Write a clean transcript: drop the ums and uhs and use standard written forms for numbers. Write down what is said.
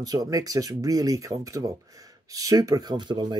So it makes this really comfortable, super comfortable.